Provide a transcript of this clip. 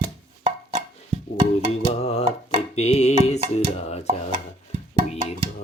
ஒரு வார்த்தை பேசு ராஜா, உயிர்.